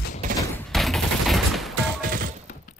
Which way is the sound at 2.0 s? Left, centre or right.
Right.